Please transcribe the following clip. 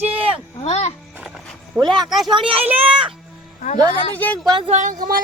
હા. ઓલે આકાશવાણી આઈ લે. જો સમીરસિંહ, 500 કમાલ.